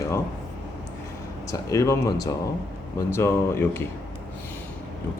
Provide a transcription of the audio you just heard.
자, 1번 먼저 여기.